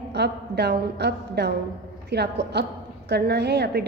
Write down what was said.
Up down up down, फिर आपको up करना है, यहाँ पे।